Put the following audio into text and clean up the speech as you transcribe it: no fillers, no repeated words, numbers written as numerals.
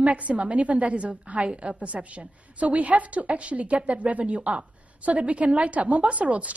Maximum, and even that is a high perception. So we have to actually get that revenue up so that we can light up. Mombasa Road.